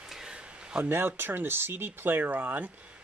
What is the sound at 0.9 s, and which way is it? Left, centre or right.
Speech, right.